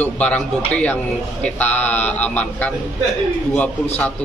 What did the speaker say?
Untuk barang bukti yang kita amankan 21.